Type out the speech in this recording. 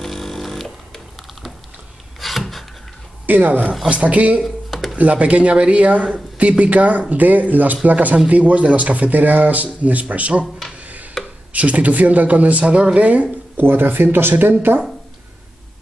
Y nada, hasta aquí la pequeña avería típica de las placas antiguas de las cafeteras Nespresso. Sustitución del condensador de 470.